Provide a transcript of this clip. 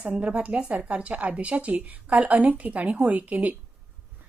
संदर्भातल्या सरकारच्या आदेशाची काल अनेक ठिकाणी होळी केली.